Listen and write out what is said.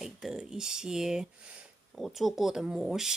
的一些我做过的模式。